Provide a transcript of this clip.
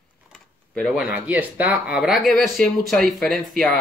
Pero bueno, aquí está. Habrá que ver si hay mucha diferencia.